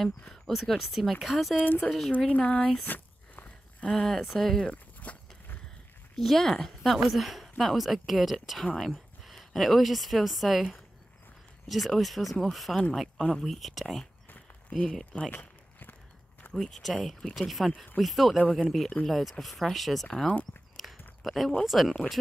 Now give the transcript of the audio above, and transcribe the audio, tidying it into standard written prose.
Also got to see my cousins, which is really nice. So yeah, that was a good time. And it always just feels so, it just always feels more fun, like on a weekday. You like weekday fun. We thought there were going to be loads of freshers out, but there wasn't, which